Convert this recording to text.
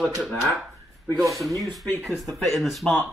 Look at that. We got some new speakers to fit in the smart